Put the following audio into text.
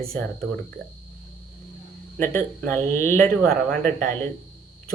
ചേർത്ത് കൊടുക്കുക. എന്നിട്ട് നല്ലൊരു വറവാണ്ടിട്ടാൽ.